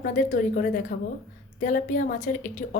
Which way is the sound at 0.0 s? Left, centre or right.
Left.